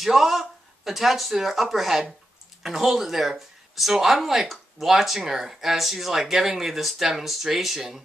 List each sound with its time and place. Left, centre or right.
0.0 s speech: centre